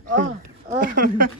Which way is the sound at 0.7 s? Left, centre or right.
Right.